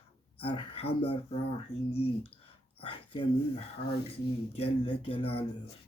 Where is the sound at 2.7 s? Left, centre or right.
Left.